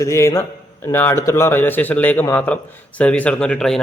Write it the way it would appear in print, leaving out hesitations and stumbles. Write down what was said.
സ്ഥിതി ചെയ്യുന്ന അടുത്തുള്ള റെയിൽവേ സ്റ്റേഷനിലേക്ക് മാത്രം സർവീസ് നടത്തുന്ന ഒരു ട്രെയിനാണ്.